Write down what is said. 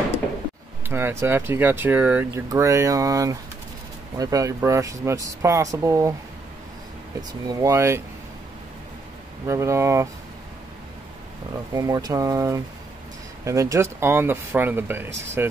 Alright, so after you got your gray on, wipe out your brush as much as possible. Get some of the white, rub it off one more time, and then just on the front of the base. So